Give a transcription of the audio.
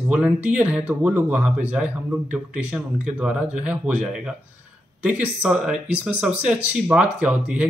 Volunteer हैं तो वो लोग वहाँ पे जाए, हम लोग डेपुटेशन उनके द्वारा जो है हो जाएगा। देखिए, इसमें सबसे अच्छी बात क्या होती है।